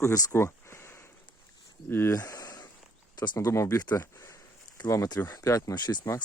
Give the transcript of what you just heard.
Гірську. І, чесно, думав бігти кілометрів 5, ну 6 максимум.